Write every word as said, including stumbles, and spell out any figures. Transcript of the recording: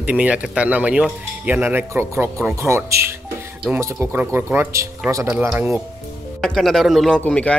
Minyak ketan namanya yang ada krok krok krok kroch. Nama masuk krok krok kroch, cross adalah rangup. Akan ada orang nolong aku.